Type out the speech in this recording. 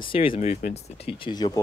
A series of movements that teaches your body.